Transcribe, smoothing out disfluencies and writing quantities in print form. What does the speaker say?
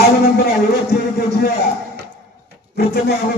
ಆದ ನಂತರ 57 ಕೆಜಿಯ ಪ್ರಥಮ ಹಾಗೂ.